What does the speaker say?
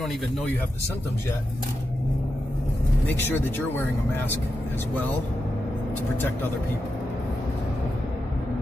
Don't even know you have the symptoms yet. Make sure that you're wearing a mask as well to protect other people.